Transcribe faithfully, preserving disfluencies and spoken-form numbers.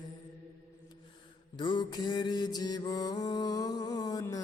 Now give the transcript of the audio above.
দুঃখের জীবন।